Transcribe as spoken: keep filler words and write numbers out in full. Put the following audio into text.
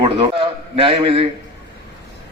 న్యాయం ఇది.